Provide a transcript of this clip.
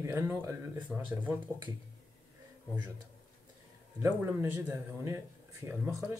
بأنه ال 12 فولت OK موجود. لو لم نجدها هنا في المخرج.